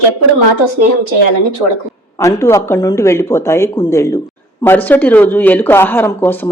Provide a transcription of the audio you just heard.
ఎప్పుడు మాతో స్నేహం చేయాలని చూడకు అంటూ అక్కడి నుండి వెళ్ళిపోతాయి కుందేళ్లు. మరుసటి రోజు ఎలుక ఆహారం కోసం.